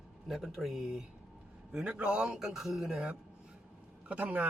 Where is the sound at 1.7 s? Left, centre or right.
Right.